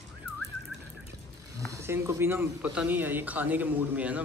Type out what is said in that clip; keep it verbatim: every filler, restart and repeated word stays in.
वैसे इनको भी ना पता नहीं है, ये खाने के मूड में है ना।